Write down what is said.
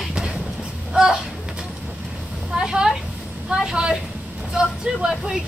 Ugh. Hi ho, hi ho. It's off to work we